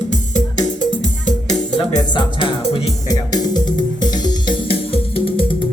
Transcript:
ลำเดินสามชาผู้หญิงนะครับ